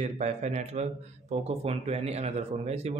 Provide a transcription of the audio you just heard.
Wi-Fi network Poco phone to any another phone. Guys, you